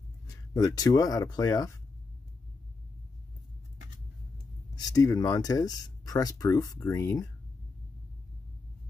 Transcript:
Another Tua out of playoff. Steven Montez, press proof, green.